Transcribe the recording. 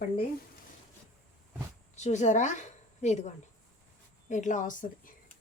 అండి. చూసారా, ఇదిగోండి ఇట్లా వస్తుంది.